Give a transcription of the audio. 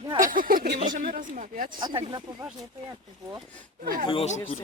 Nie możemy rozmawiać. A tak na poważnie to jak to było? Wyłożył, kurwa.